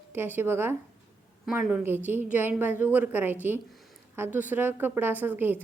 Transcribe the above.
ते अशी बघा मांडून घ्यायची, जॉईंट बाजू वर करायची. हा दुसरा कपडा असाच घ्यायचा.